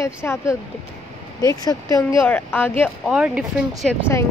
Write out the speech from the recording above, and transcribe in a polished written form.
Shapes आप लोग देख सकते होंगे और आगे और डिफरेंट शेप्स आएंगे।